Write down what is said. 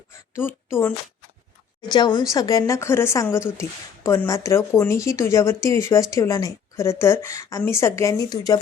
तू तोंड बजावून सगळ्यांना खरं सांगत होती, पण मात्र कोणीही तुझ्यावरती विश्वास ठेवला नाही. खरं तर आम्ही सगळ्यांनी तुझ्या.